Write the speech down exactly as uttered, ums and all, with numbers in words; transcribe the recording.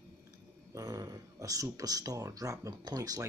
Uh, a superstar dropping points like.